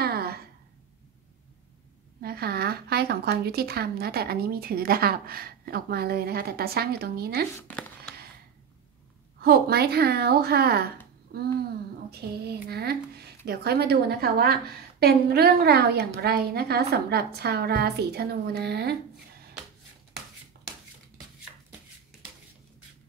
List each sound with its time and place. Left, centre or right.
0.0 s a sound: right
2.2 s speech: right
7.5 s speech: centre
9.4 s speech: right
11.3 s a sound: right
12.1 s speech: right